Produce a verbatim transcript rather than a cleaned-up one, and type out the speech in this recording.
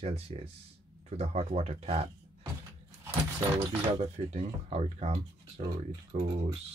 Celsius to the hot water tap. So these are the fitting, how it comes. So it goes.